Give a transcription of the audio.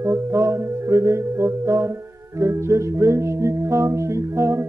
Hotar spre nehotar, căci ești veșnic har și har.